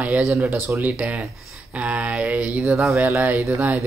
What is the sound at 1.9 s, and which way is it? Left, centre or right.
Speech, centre.